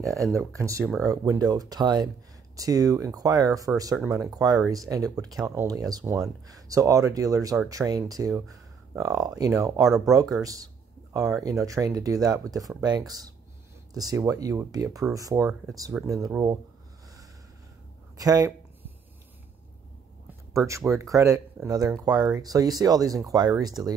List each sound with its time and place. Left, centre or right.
0.0 s speech: centre
9.8 s speech: centre
10.4 s speech: centre
18.1 s a sound: centre
20.5 s speech: centre